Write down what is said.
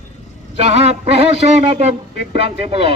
যাহা প্রহসন এবং বিভ্রান্তিমূলক।